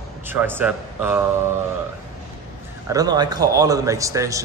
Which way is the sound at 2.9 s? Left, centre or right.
Centre.